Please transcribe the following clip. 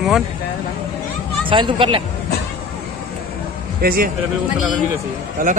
मोहन साहिल तुम कर ले। कैसी है?